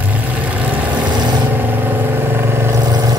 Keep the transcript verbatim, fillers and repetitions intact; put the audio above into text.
(no speech)